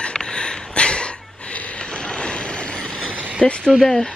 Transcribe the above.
They're still there.